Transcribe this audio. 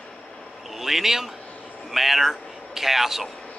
Millennium Manor Castle.